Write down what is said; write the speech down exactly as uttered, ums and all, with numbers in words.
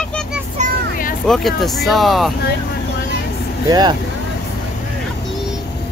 Look at the saw. Look at the saw. nine one one is. Yeah.